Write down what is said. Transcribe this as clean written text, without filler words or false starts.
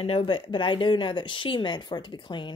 But I do know that she meant for it to be clean.